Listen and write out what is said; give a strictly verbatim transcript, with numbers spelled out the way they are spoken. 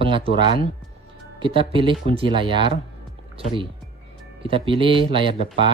Pengaturan, kita pilih kunci layar, sorry, kita pilih layar depan.